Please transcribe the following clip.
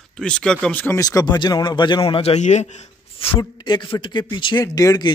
तो इसका कम से कम इसका वजन होना चाहिए 1 फुट के पीछे 1.5 kg।